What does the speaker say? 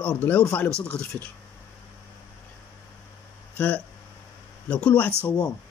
الأرض لا يرفع الا بصدقه الفطر. فلو كل واحد صوام.